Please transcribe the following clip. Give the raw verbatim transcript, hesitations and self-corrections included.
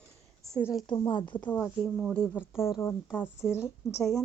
Serial ತುಂಬ ಅದ್ಭುತವಾಗಿ ಮೂಡಿ ಬರ್ತಾ ಇರುವಂಥ ಸೀರಿಯಲ್. ಜಯಂತ್.